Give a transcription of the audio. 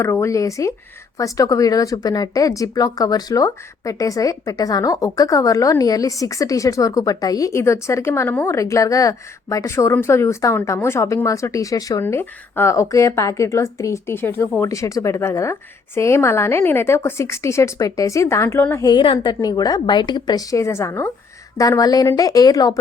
Role చేసి first ఒక వీడియోలో చూపినట్టే జిప్లాక్ కవర్స్లో పెట్టేశాను. ఒక్క కవర్లో నియర్లీ 6 టీషర్ట్స్ వరకు పట్టాయి. ఇది వచ్చేసరికి మనము రెగ్యులర్గా బయట షోరూమ్స్లో చూస్తూ ఉంటాము, షాపింగ్ మాల్స్లో టీషర్ట్స్ చూడండి, ఒకే ప్యాకెట్లో 3 T shirts 4 T shirts పెడతారు కదా. సేమ్ అలానే నేనైతే ఒక 6 టీషర్ట్స్ పెట్టేసి దాంట్లో ఉన్న హెయిర్ అంతటిని కూడా బయటికి ప్రెస్ చేసేసాను. దానివల్ల ఏంటంటే ఎయిర్ లోపల.